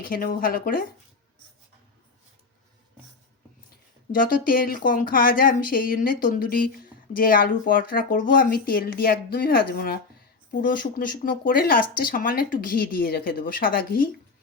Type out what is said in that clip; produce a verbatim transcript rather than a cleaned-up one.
মেখে নেবো ভালো করে। যত তেল কম খাওয়া যায়, আমি সেই জন্যে তন্দুরি যে আলুর পরোটা করব, আমি তেল দিয়ে একদমই ভাজবো না। পুরো শুকনো শুকনো করে লাস্টে সামান্য একটু ঘি দিয়ে রেখে দেবো, সাদা ঘি।